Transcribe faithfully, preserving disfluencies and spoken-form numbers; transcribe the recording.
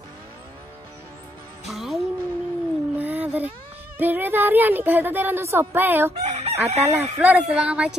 Ay, mi madre. Pero es Dariani que se está tirando esos peos. Hasta las flores se van a marchar.